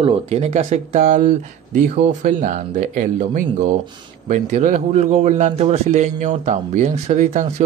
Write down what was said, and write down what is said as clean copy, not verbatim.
Lo tiene que aceptar, dijo Fernández. El domingo 22 de julio, el gobernante brasileño también se distanció.